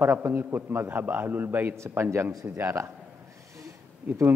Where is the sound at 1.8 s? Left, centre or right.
Right.